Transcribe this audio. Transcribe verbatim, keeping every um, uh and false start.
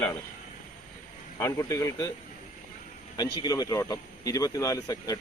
ആണ്. ആൺകുട്ടികൾക്ക് അഞ്ച് കിലോമീറ്റർ ഓട്ടം ഇരുപത്തിനാല്.